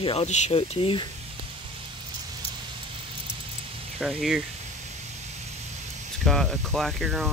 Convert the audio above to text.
Here, I'll just show it to you. It's right here. It's got a clacker